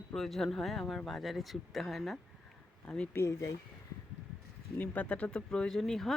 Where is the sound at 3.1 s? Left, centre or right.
Left.